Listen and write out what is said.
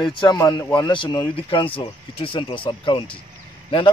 Nĩ chairman wa National Youth Council, Kitui Central Sub-County. Nenda.